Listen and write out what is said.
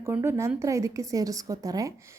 ನಂತರ ಇದಕ್ಕೆ ಸೇರಿಸ್ಕೋತಾರೆ.